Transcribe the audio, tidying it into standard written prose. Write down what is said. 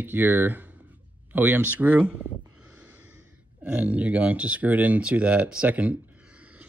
Your OEM screw, and you're going to screw it into that second